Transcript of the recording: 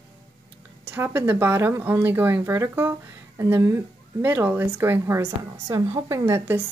Top and the bottom only going vertical, and the middle is going horizontal. So I'm hoping that this